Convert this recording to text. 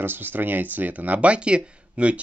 Распространяется ли это на баки, но